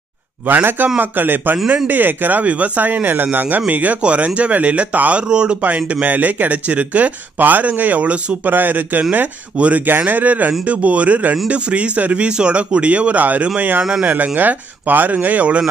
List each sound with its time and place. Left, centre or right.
0.5 s a man's voice: right
2.4 s speech: right
5.3 s speech: right
5.6 s speech: right
8.5 s speech: right
9.6 s speech: right
9.8 s speech: right